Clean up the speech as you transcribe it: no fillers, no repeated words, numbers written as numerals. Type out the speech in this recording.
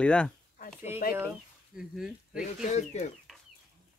Calidad. Así quedó. Ustedes que.